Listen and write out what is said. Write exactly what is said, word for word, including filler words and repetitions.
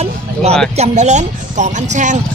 Và Bích Trâm đã đến. Còn anh Sang.